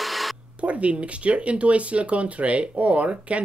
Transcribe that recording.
Pour the mixture into a silicone tray or can